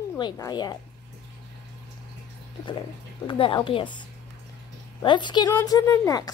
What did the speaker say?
Wait, not yet. Look at her. Look at that LPS. Let's get on to the next.